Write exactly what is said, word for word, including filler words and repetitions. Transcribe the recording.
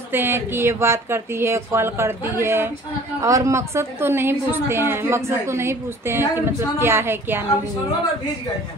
पूछते हैं कि ये बात करती है, कॉल करती है, और मकसद तो नहीं पूछते हैं, मकसद तो नहीं पूछते हैं कि मतलब क्या है क्या नहीं है।